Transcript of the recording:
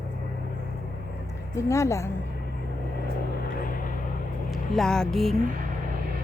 Yun nga lang, laging.